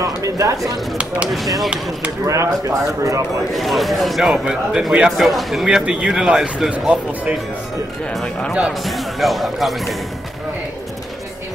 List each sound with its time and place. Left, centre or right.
0.0 s speech: right
1.3 s a man's voice: centre
2.2 s speech: right
3.5 s a man's voice: centre
4.3 s a man's voice: centre
5.9 s speech: centre
8.1 s a man's voice: centre